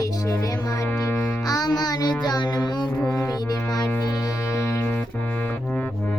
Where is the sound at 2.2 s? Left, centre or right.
Left.